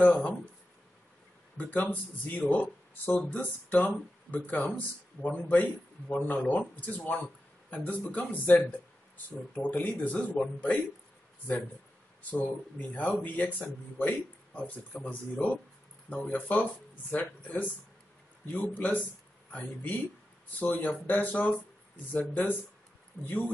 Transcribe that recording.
Term becomes 0. So this term becomes 1 by 1 alone, which is 1, and this becomes z. So totally this is 1 by z. So we have Vx and Vy of z comma 0. Now f of z is u plus iv. So f dash of z is u.